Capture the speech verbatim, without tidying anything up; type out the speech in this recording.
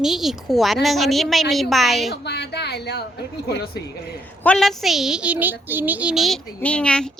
นี้อีกขวหนึ่งอันนี้ไม่มีใบ เข้ามาได้แล้ว คนละสีกันเลย คนละสีอีนี้อีนี้อีนี้นี่ไง